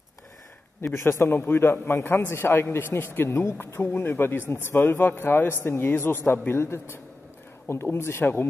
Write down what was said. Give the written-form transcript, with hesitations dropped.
Liebe Schwestern und Brüder, man kann sich eigentlich nicht genug tun über diesen Zwölferkreis, den Jesus da bildet und um sich herum.